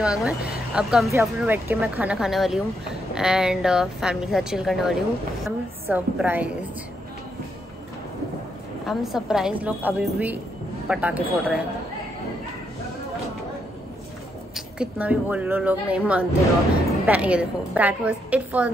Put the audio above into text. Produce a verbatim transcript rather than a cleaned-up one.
दिमाग में। अब कम्फी आउटफिट में बैठ के मैं खाना खाने वाली हूँ एंड फैमिली के साथ चिल करने वाली हूँ। I am surprised I am surprised लोग अभी भी पटाखे फोड़ रहे हैं। कितना भी बोल लो, लोग नहीं मानते लोग। ये देखो, that was it for.